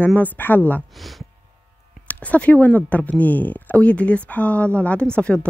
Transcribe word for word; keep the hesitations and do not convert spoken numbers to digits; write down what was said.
زعما سبحان الله. صافي وأنا ضربني أو يدي لي سبحان الله العظيم، صافي.